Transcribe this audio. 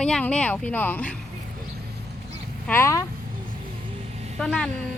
ยังแนวพี่น้อง ค่ะ ตัวนั้น